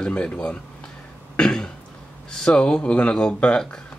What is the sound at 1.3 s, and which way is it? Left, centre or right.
Cough, centre.